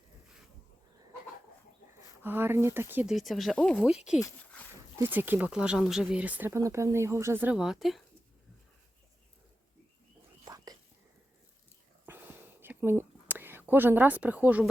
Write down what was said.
Гарні такі, дивіться вже. Ого, який! Дивіться, який баклажан вже виріс. Треба, напевно, його вже зривати. Так. Як мені. Кожен раз приходжу.